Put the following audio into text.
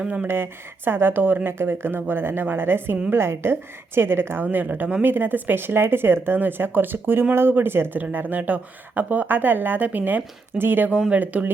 നമ്മുടെ സാധാ തോരനൊക്കെ വെക്കുന്ന പോലെ തന്നെ വളരെ സിമ്പിളായിട്ട് ചെയ്തെടുക്കാവുന്നേ ഉള്ളൂ കേട്ടോ. മമ്മി ഇതിനകത്ത് സ്പെഷ്യലായിട്ട് ചേർത്തതെന്ന് വെച്ചാൽ കുറച്ച് കുരുമുളക് പൊടി ചേർത്തിട്ടുണ്ടായിരുന്നു കേട്ടോ. അപ്പോൾ അതല്ലാതെ പിന്നെ ജീരകവും വെളുത്തുള്ളി.